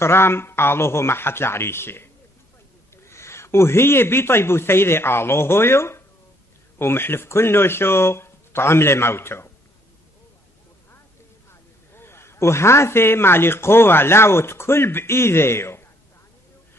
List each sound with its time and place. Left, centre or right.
0.0 s a man's voice: left
3.1 s a man's voice: left
11.9 s a man's voice: left